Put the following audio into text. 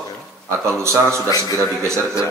atau lusa sudah segera digeser ke.